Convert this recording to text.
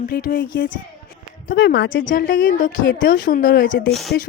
Complete হয়ে গিয়েছে। তবে মাছের ঝালটা কিন্তু খেতেও সুন্দর হয়েছে, দেখতে।